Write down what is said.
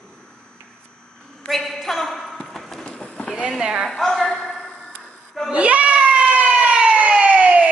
Break, tunnel. Get in there. Over. Go. Yay!